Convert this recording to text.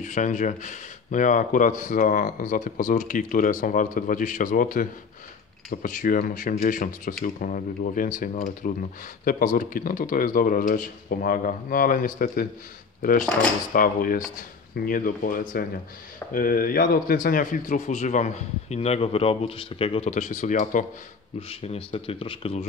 Wszędzie. No ja akurat za te pazurki, które są warte 20 zł, zapłaciłem 80 z przesyłką, nawet by było więcej, no ale trudno. Te pazurki, no to jest dobra rzecz, pomaga. No ale niestety reszta zestawu jest nie do polecenia. Ja do odkręcania filtrów używam innego wyrobu, coś takiego, to też jest od Yato. Już się niestety troszkę zużył.